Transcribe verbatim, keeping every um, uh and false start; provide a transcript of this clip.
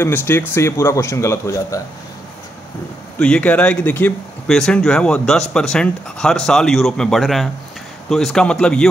Mistake से ये पूरा क्वेश्चन गलत हो जाता है। तो ये कह रहा है कि देखिए पेशेंट जो है वो दस परसेंट हर साल यूरोप में बढ़ रहे हैं, तो इसका मतलब ये।